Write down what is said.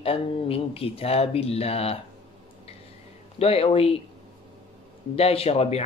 من كتاب الله. دوای ئەوەی دایکی ڕەبیعە.